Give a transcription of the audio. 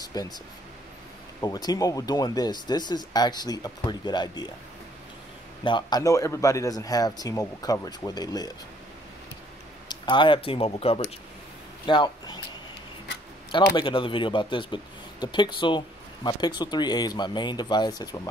Expensive. But with T-Mobile doing this, this is actually a pretty good idea. Now, I know everybody doesn't have T-Mobile coverage where they live. I have T-Mobile coverage. Now, and I'll make another video about this, but the Pixel, my Pixel 3a is my main device. That's where my